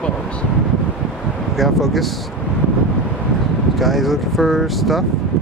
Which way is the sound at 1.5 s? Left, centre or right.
Centre.